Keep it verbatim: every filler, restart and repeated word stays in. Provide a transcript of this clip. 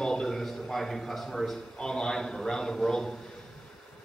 Small business to find new customers online from around the world.